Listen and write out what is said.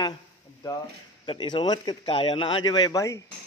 Adda. Ket isu met, ket kaya na, di baybay.